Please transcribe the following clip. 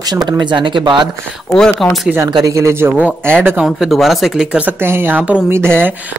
Option button में जाने के बाद और अकाउंट्स की जानकारी के लिए जो वो ऐड अकाउंट पे दोबारा से क्लिक कर सकते हैं। यहाँ पर उम्मीद है।